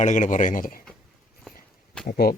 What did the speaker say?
ആളുകൾ പറയുന്നത്. അപ്പോൾ